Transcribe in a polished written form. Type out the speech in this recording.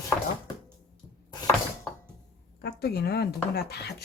깍두기는 누구나 다.